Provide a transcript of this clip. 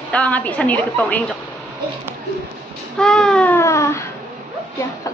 Da·o anga bi·sa nirikgipa ong·engjok. Ya,